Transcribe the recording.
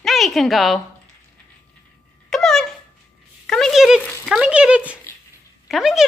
Now you can go. Come on. Come and get it. Come and get it. Come and get